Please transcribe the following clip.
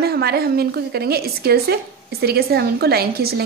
हम इनको क्या करेंगे, स्केल से इस तरीके से हम इनको लाइन खींच लेंगे।